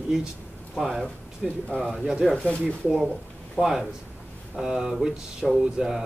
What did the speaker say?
Each file, yeah, there are 24 files, which shows.